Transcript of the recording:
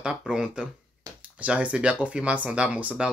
Tá pronta. Já recebi a confirmação da moça da